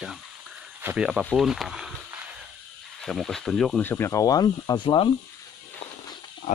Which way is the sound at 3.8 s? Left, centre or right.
Left.